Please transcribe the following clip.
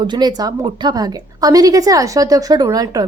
योजनेचा मोठा भाग आहे. अमेरिकेचे राष्ट्राध्यक्ष डोनाल्ड ट्रम्प.